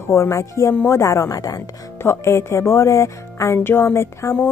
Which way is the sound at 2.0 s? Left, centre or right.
Left.